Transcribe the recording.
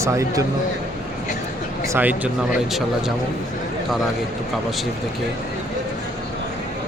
সাইর জন্য আমরা ইনশাল্লাহ যাবো। তার আগে একটু কাবা শরীফ দেখে।